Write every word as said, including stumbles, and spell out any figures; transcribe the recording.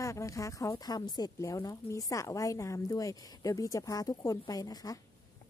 ากนะคะ เขาทำเสร็จแล้วเนาะมีสระว่ายน้ำด้วย เดี๋ยวบีจะพาทุกคนไปนะคะ